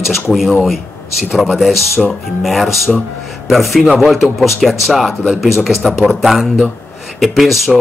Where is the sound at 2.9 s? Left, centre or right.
Centre.